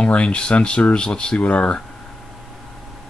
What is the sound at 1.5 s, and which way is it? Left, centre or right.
Speech, left.